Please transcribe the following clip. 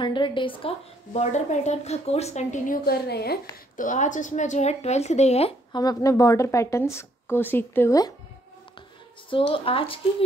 100 days का border pattern का course continue कर रहे हैं। तो आज उसमें जो है 12th day है, हम अपने बॉर्डर पैटर्न्स को सीखते हुए। सो आज की।